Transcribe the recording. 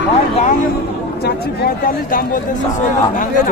ভাই দাম চাচ্ছি 45, দাম বলতেছে 40।